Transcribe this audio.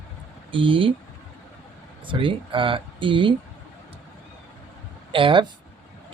E, sorry, E F.